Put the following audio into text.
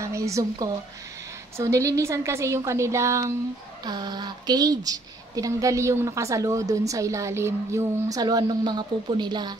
May zoom ko. So, nilinisan kasi yung kanilang cage. Tinanggal yung nakasalo doon sa ilalim, yung saluan ng mga pupo nila.